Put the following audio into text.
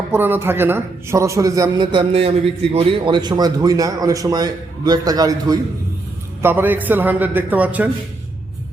পুরানো থাকে না, সরাসরি যেমনি তেমনি আমি বিক্রি করি। অনেক সময় ধুই না, অনেক সময় দু একটা গাড়ি ধুই। তারপরে এক্সেল 100 দেখতে পাচ্ছেন।